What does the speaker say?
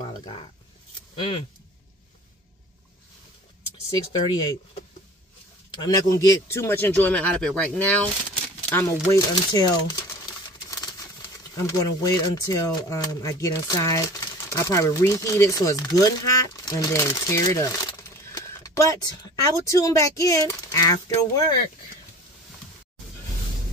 Father God. 6:38. I'm not going to get too much enjoyment out of it right now. I'm going to wait until I get inside. I'll probably reheat it so it's good and hot and then tear it up. But I will tune back in after work.